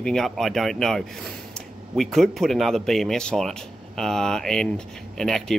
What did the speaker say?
Up, I don't know. We could put another BMS on it and an active.